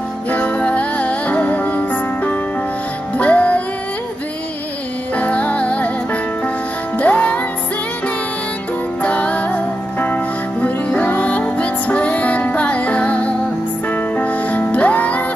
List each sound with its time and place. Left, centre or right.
0.3 s music: centre
5.1 s music: centre
7.0 s music: centre
9.0 s music: centre